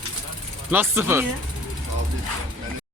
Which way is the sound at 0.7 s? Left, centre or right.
Centre.